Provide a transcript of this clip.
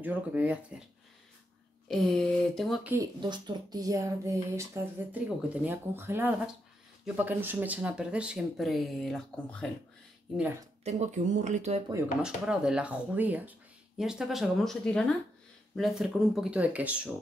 Yo lo que me voy a hacer. Tengo aquí dos tortillas de estas de trigo que tenía congeladas. Yo para que no se me echen a perder siempre las congelo. Y mirad, tengo aquí un muslito de pollo que me ha sobrado de las judías. Y en esta casa, como no se tira nada, me voy a hacer con un poquito de queso.